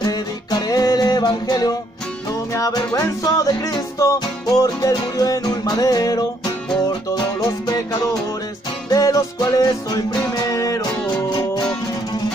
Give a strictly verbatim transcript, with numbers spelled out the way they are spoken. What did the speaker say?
Predicaré el evangelio, no me avergüenzo de Cristo, porque Él murió en un madero por todos los pecadores, de los cuales soy primero.